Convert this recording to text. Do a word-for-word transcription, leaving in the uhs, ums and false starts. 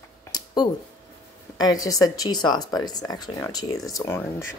Ooh, I just said cheese sauce, but it's actually not cheese, it's orange.